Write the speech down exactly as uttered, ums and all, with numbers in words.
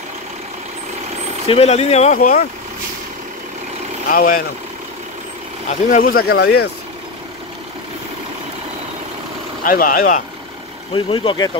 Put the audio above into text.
¿Sí ve la línea abajo, ah? Ah, bueno. Así me gusta que la diez. Ahí va, ahí va. Muy, muy coqueto.